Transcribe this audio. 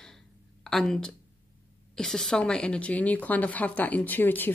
And it's a soulmate energy, and you kind of have that intuitive